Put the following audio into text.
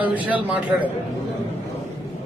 విషయాలు మాట్లాడారు.